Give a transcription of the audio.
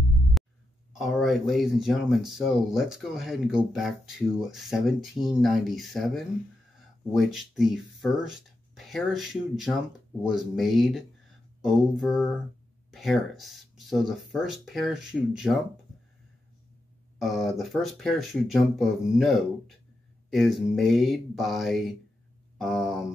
All right, ladies and gentlemen, so let's go ahead and go back to 1797, which the first parachute jump was made over Paris. So the first parachute jump of note is made by